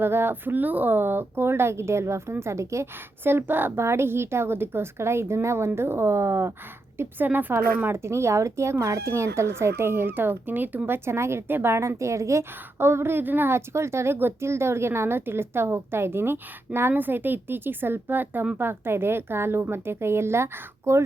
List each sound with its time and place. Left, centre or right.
0.0 s a woman's voice: right
3.2 s a woman's voice: right
7.3 s a woman's voice: right
7.9 s a woman's voice: right
11.8 s a woman's voice: right
13.7 s a woman's voice: right